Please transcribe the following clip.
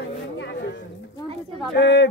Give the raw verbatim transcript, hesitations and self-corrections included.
ए।